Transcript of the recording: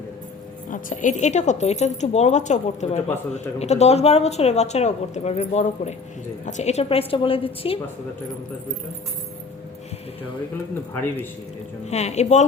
আচ্ছা, এটা কত? এটা একটু বড় বাচ্চাও পড়তে পারবে। 5000 টাকা। এটা 10-12 বছরের বাচ্চারাও পড়তে পারবে বড় করে। আচ্ছা, এটার প্রাইসটা বলে দিচ্ছি। 5000 টাকার মতো আসবে এটা। এটা এগুলো কিন্তু ভারী বেশি, এই জন্য। হ্যাঁ, এই বল।